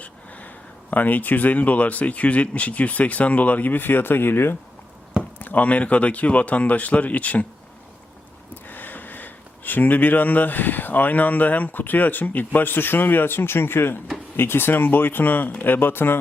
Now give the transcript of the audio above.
Hani 250 dolarsa 270-280 dolar gibi fiyata geliyor Amerika'daki vatandaşlar için. Şimdi bir anda aynı anda hem kutuyu açayım. İlk başta şunu bir açayım çünkü ikisinin boyutunu, ebatını.